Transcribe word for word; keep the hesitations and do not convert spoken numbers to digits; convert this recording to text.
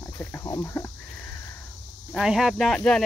I took it home. I have not done